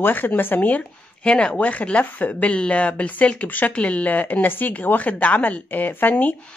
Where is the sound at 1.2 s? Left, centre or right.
Centre.